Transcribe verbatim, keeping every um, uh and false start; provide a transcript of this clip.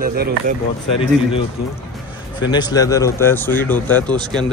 Leather होता है, बहुत सारी चीज़ें होती हैं, फिनिश लेदर होता है, स्वीड होता है, तो उसके अंदर।